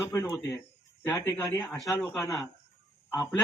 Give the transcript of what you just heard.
Development होते, त्या ठिकाणी अशा लोकांना आपल्या.